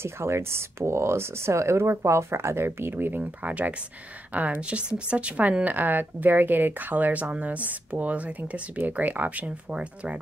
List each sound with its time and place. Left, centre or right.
0.0 s a woman's voice: right
4.6 s speech: right